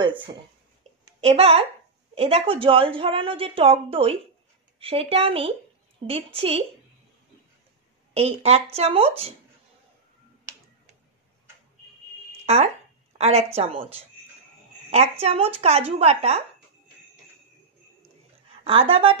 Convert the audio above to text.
হয়েছে। এবার এ দেখো জল ঝরানো যে টক দই, সেটা আমি দিচ্ছি এই 1 চামচ আর 1 চামচ, 1 চামচ কাজু বাটা, আদা বাটা।